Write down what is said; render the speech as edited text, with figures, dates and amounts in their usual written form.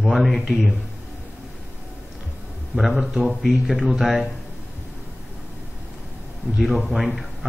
1 ATM, બરાબર? તો પી કેટલું થાય? 0.